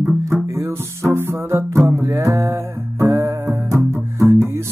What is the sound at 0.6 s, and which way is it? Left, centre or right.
Music, right.